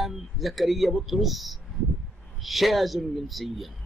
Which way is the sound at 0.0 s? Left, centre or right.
Centre.